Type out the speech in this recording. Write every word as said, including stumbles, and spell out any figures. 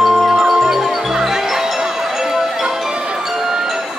(no speech)